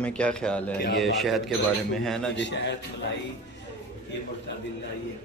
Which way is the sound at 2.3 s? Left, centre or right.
Left.